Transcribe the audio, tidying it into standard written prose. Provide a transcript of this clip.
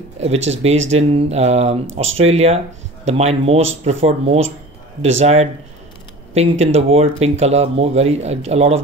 which is based in Australia, the mine most preferred, most desired pink in the world, pink color, more very a lot of.